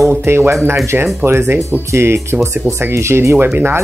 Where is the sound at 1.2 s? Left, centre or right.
Right.